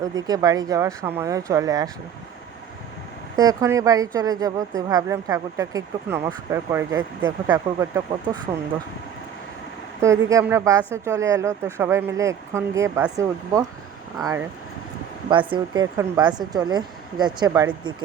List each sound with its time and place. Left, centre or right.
0.0 s a woman's voice: centre
3.3 s a woman's voice: centre
10.0 s a woman's voice: centre